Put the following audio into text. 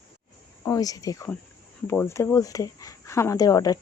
ওই যে দেখুন, বলতে বলতে আমাদের অর্ডার।